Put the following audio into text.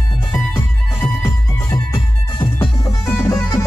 (no speech)